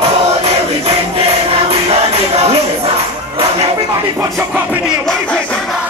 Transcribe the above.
Everybody put your cup in the air. What you drinking?